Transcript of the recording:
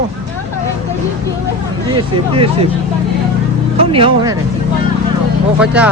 20 20ข้าวเหนียวแม่เนี่ย โอ้ข้าวเจ้า